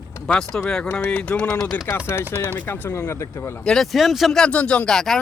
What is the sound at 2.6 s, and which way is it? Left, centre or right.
Speech, left.